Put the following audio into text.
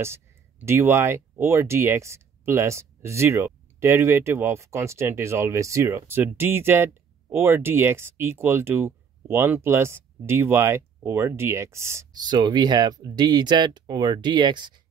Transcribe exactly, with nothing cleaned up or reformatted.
Dy over dx plus zero. Derivative of constant is always zero. So dz over dx equal to one plus dy over dx. So we have dz over dx.